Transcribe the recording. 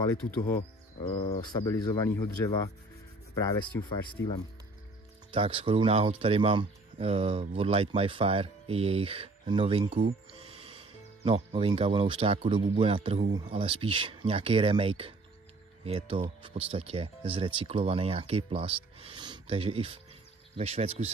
Kvalitu toho stabilizovaného dřeva právě s tím Fire Steelem. Tak shodou náhod tady mám od Light My Fire jejich novinku. No, novinka, ono už to nějakou dobu bude na trhu, ale spíš nějaký remake. Je to v podstatě zrecyklovaný nějaký plast. Takže i ve Švédsku.